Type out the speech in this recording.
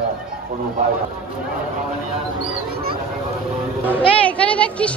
এখানে দেখ কি।